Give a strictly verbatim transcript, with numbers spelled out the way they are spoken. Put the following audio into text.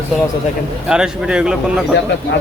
আছে দেখেন। আড়াইশো ফিট এগুলো কোন এটা আপনার।